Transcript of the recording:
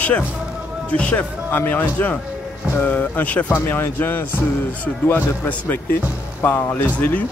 Du chef amérindien. Un chef amérindien se doit d'être respecté par les élus.